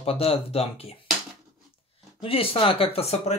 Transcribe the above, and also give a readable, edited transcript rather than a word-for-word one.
Попадают в дамки. Ну, здесь надо как-то.